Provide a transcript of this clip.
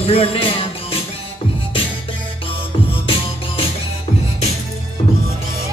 Floor na.